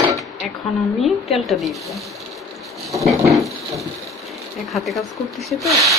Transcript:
এখন আমি তেলটা দিয়ে দেবো। এক হাতে কাজ করতেছি তো।